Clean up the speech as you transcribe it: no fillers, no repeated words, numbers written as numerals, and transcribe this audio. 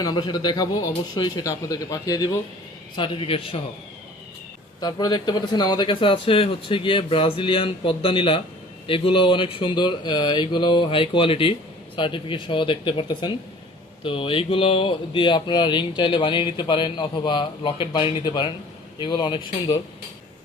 আমরা সেটা দেখাবো, অবশ্যই সেটা আপনাদেরকে পাঠিয়ে দিব সার্টিফিকেট সহ। তারপরে দেখতে পাচ্ছেন আমাদের কাছে আছে হচ্ছে গিয়ে ব্রাজিলিয়ান পদ্মানীলা। এগুলো অনেক সুন্দর, এগুলো high quality, certificate সহ দেখতে পারতেছেন। তো এইগুলো দিয়ে আপনারা রিং চাইলে বানিয়ে নিতে পারেন অথবা লকেট বানিয়ে নিতে পারেন। এগুলো অনেক সুন্দর।